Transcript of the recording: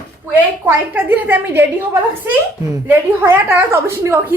এই কয়েকটা দিন হাতে আমি রেডি হবা লাগছি, রেডি হয়া টাকা তবে শুনি। কি।